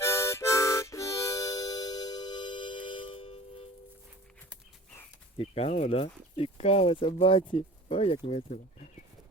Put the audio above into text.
Цікаво, да? Цікаво собаці. Ой, як весело.